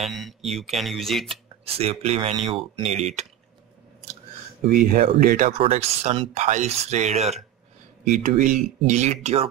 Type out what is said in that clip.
And you can use it safely when you need it. We have data protection file shredder. It will delete your